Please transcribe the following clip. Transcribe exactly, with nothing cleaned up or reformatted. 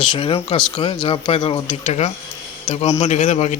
এরকম কাজ করে, যা পায় তার অর্ধেক টাকা তো কোম্পানি রেখে দেয়, বাকি।